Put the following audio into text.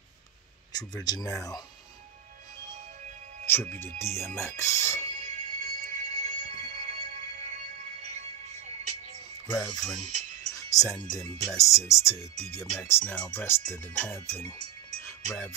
True Original. Tribute to DMX. Reverend, sending blessings to DMX now resting in heaven. Reverend.